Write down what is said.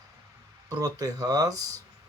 Протигаз.